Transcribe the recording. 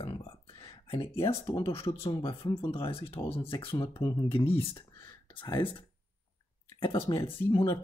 War, eine erste Unterstützung bei 35.600 Punkten genießt. Das heißt, etwas mehr als 700